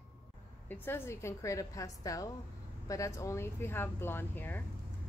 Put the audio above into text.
It says you can create a pastel, but that's only if you have blonde hair.